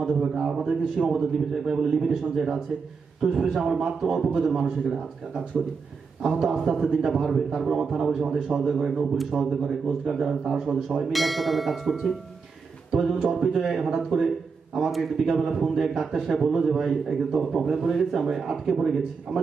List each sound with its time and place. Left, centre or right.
0.2 s a man's voice: centre
6.2 s a man's voice: centre
14.8 s a man's voice: centre